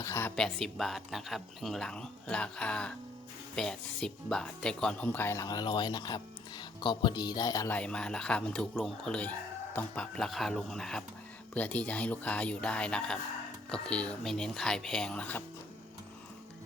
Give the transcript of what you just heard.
ราคา 80 บาทนะครับหนึ่งหลังราคา 80 บาท แต่ก่อนผมขายหลังละ100นะครับ ก็พอดีได้อะไรมาราคามันถูกลงก็เลยต้องปรับราคาลงนะครับ เพื่อที่จะให้ลูกค้าอยู่ได้นะครับ ก็คือไม่เน้นขายแพงนะครับ